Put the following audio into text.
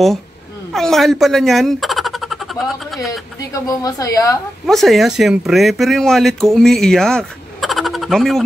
Ang mahal pala niyan. Bakit? Di ka ba masaya? Masaya siyempre, pero yung wallet ko umiiyak. Mami, wag.